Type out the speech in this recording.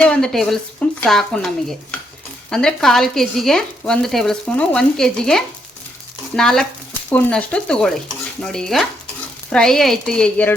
1 table spoon ಸಾಕು ನಮಗೆ. ಅಂದರೆ 1/4 ಕೆಜಿಗೆ 1 ಟೇಬಲ್ ಸ್ಪೂನು, 1 ಕೆಜಿಗೆ 4 ಸ್ಪೂನ್ನಷ್ಟು ತಗೊಳ್ಳಿ. ನೋಡಿ, ಈಗ ಫ್ರೈ ಆಯಿತು. ಎರಡು.